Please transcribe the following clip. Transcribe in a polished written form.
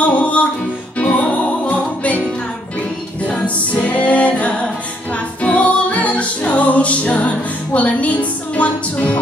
Oh, baby, I reconsider my foolish notion. Well, I need someone to